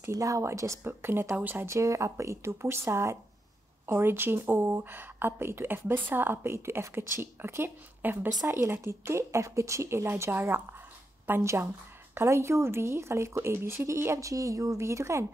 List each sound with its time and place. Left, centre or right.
0.1 s a woman's voice: right
1.7 s a woman's voice: right
8.5 s a woman's voice: right